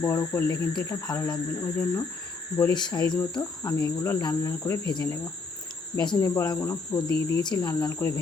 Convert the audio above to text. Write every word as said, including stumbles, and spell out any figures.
বড় করলে কিন্তু এটা ভালো লাগবে না, ওই জন্য বড়ির সাইজ মতো আমি এগুলো লাল লাল করে ভেজে নেব। বেসনের বড়াগুলো পুরো দিয়ে দিয়েছি লাল লাল করে।